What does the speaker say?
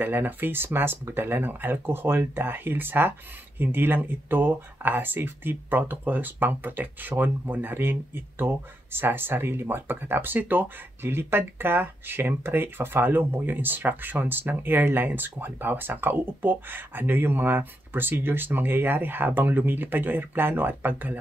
Magdala ng face mask, magdala ng alcohol dahil sa hindi lang ito safety protocols, pang protection mo na rin ito sa sarili mo. At pagkatapos nito, lilipad ka, syempre, ifa-follow mo yung instructions ng airlines kung halimbawa saan ka uupo, ano yung mga procedures na mangyayari habang lumilipad yung eroplano at.